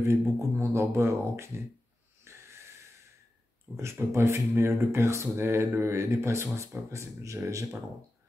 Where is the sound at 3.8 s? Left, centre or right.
Right.